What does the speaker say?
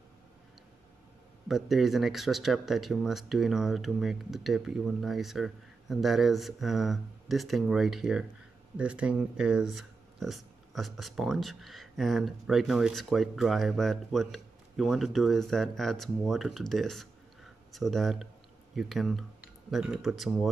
But there is an extra step that you must do in order to make the tip even nicer, and that is this thing right here. This thing is a sponge, and right now it's quite dry, but what you want to do is that add some water to this so that you can, let me put some water.